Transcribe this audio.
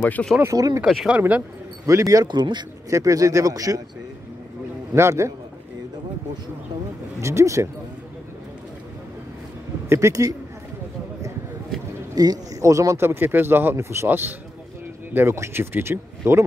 Başta. Sonra sordum birkaç kişi, harbiden böyle bir yer kurulmuş. Kepez'de deve kuşu nerede? Evde var, boşlukta var. Ciddi misin? E peki o zaman tabii Kepez daha nüfusu az. Deve kuşu çiftliği için. Doğru mu?